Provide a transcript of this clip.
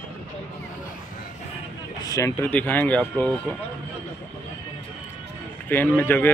Centre दिखाएंगे आप लोगों को। ट्रेन में जगह।